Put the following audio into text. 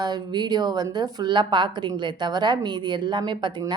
Video வந்து ஃபுல்லாக பார்க்குறீங்களே தவிர மீதி எல்லாமே பார்த்திங்கன்னா.